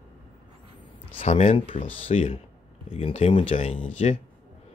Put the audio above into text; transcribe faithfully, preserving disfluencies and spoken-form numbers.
삼 엔 플러스 일. 여긴 대문자 n이지.